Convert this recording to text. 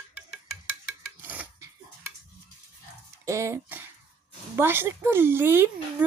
Başlıkta L'in.